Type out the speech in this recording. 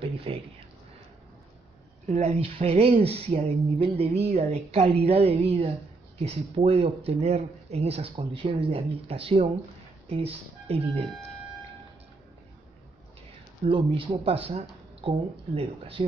Periferia. La diferencia de nivel de vida, de calidad de vida que se puede obtener en esas condiciones de habitación es evidente. Lo mismo pasa con la educación.